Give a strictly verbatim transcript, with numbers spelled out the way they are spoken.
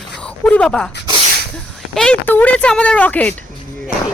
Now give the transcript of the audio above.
উরি বাবা, এই তো উড়েছে আমাদের রকেট।